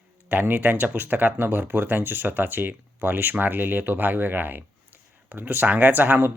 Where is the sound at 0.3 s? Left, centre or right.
Right.